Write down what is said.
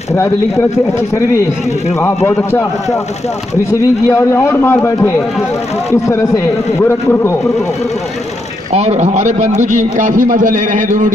रायबरेली की तरफ से अच्छी सर्विस, लेकिन वहां बहुत अच्छा रिसीविंग किया और ये आउट मार बैठे इस तरह से गोरखपुर को। और हमारे बंधु जी काफी मजा ले रहे हैं दोनों।